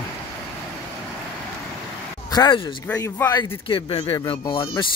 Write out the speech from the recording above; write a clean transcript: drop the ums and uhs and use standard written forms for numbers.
Gijzers, ik weet niet waar ik dit keer weer ben beland, maar.